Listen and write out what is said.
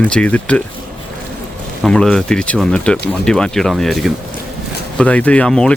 ചെയ്തിട്ട് നമ്മൾ തിരിച്ചു വന്നിട്ട് വണ്ടി മാറ്റിയിടാമെന്ന് വിചാരിക്കുന്നു. അപ്പോൾ ഇത് ആ മോളിൽ.